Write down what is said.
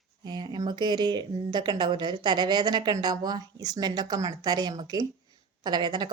നമുക്ക് ഒരു ഇതൊക്കെ ഉണ്ടാവുമല്ലോ, ഒരു തലവേദന ഒക്കെ ഉണ്ടാകുമ്പോൾ ഈ സ്മെല്ലൊക്കെ മണത്താൽ നമുക്ക് തലവേദന.